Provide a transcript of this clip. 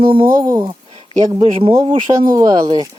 Мову, якби ж мову шанували.